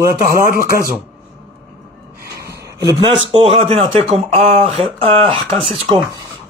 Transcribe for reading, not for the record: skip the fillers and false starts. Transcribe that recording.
طاح لهاد لقاتهم البنات. وغادي نعطيكم آخر حقا نسيتكم.